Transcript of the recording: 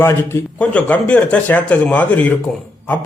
சிவாஜிக்கு கொஞ்சம் கம்பீரத்தை சேர்த்தது மாதிரி இருக்கும்.